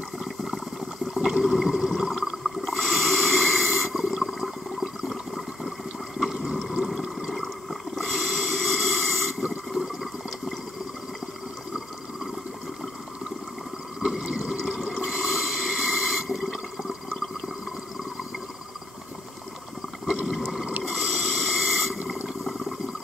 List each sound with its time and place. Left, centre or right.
0.2 s boiling: centre
1.1 s a sound: centre
2.6 s snort: centre
6.3 s water: centre
7.9 s snort: centre
14.0 s a sound: centre
14.7 s snort: centre
20.1 s water: centre
20.3 s a sound: centre
20.8 s snort: centre
21.9 s water: centre
22.4 s toilet flush: centre